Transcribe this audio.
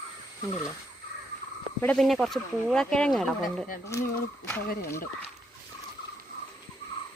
കണ്ടില്ലേ? ഇവിടെ പിന്നെ കുറച്ച് പൂളക്കിഴങ്ങ് കിടപ്പുണ്ട്. 2-3 സൗകര്യമുണ്ട്.